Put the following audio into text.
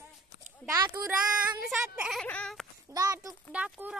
डाकू राम सत्यनाम डाकू।